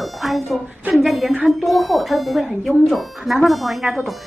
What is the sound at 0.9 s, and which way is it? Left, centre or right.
A woman's voice, centre.